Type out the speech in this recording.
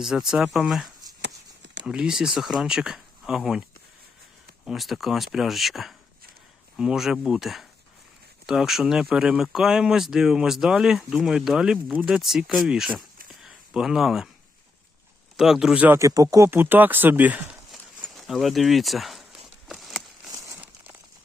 З зацепами в лісі сохранчик огонь. Ось така ось пряжечка. Може бути. Так що не перемикаємось, дивимось далі. Думаю, далі буде цікавіше. Погнали. Так, друзяки, по копу так собі. Але дивіться.